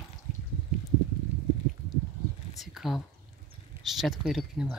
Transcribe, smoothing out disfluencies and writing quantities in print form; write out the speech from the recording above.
Цікаво. Ще такої рибки не бачу.